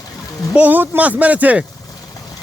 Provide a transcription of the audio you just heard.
বহুত মাছ মেরেছে।